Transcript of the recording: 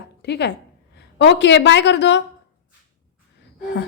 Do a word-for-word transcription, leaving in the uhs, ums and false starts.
ठीक है, okay, bye कर दो.